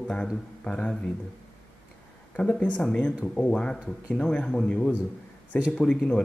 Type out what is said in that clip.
Voltado para a vida. Cada pensamento ou ato que não é harmonioso, seja por ignorância,